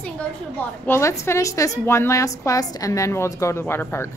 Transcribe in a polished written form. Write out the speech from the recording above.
And go to the water. Well, let's finish this one last quest and then we'll go to the water park.